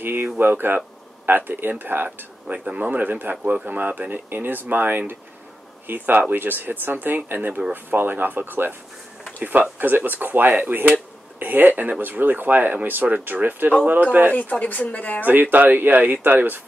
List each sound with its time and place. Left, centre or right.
0.0 s speech: right
2.0 s speech: right
2.8 s speech: right
14.3 s speech: left
15.2 s speech: right